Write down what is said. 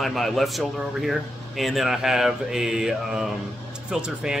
My left shoulder over here, and then I have a filter fan.